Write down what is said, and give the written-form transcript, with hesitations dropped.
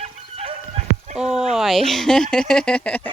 โอ้ย